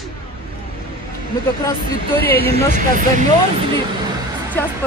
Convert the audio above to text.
Мы как раз с Викторией немножко замерзли. Сейчас.